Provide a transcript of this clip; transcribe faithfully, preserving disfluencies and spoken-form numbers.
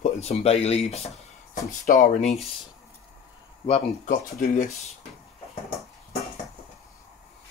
Putting some bay leaves, some star anise. You haven't got to do this.